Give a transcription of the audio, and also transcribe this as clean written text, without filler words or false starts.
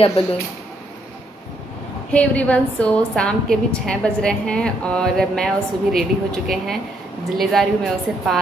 Balloon. Hey everyone, सो शाम के भी 6 बज रहे हैं और मैं और सुभी रेडी हो चुके हैं। ले जा रही हूँ मैं उसे।